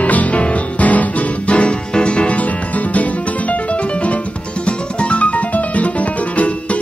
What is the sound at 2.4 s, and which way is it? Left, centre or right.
Music, left.